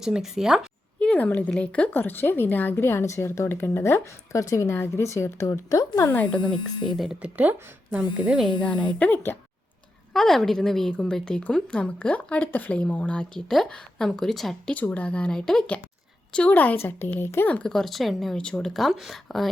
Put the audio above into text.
Mix ചെയ്യാം. ഇനി നമ്മളിതിലേക്ക് കുറച്ച് വിനാഗിരിയാണ് ചേർത്ത് കൊടുക്കേണ്ടത്. കുറച്ച് വിനാഗിരി ചേർത്ത് കൊടുത്ത് നന്നായിട്ടൊന്ന് മിക്സ് ചെയ്തെടുത്തിട്ട് നമുക്കിത് വേകാനായിട്ട് വെക്കാം. അതവിടെ ഇരുന്ന് വേകുമ്പോഴത്തേക്കും നമുക്ക് അടുത്ത ഫ്ലെയിം ഓണാക്കിയിട്ട് നമുക്കൊരു ചട്ടി ചൂടാകാനായിട്ട് വെക്കാം. ചൂടായ ചട്ടിയിലേക്ക് നമുക്ക് കുറച്ച് എണ്ണ ഒഴിച്ചു കൊടുക്കാം.